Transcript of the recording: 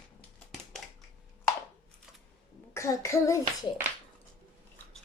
Kakalı şey.